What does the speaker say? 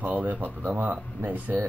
Pahalıya patladı ama neyse.